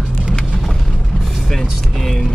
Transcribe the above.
Fenced in.